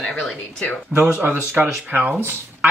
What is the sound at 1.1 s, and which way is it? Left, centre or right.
Speech, right.